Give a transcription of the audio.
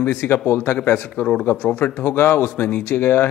का पोल था कि 65 करोड़ का प्रॉफिट होगा, उसमें नीचे गया।